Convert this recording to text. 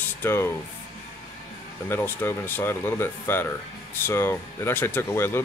Stove, the metal stove inside, a little bit fatter. So it actually took away a little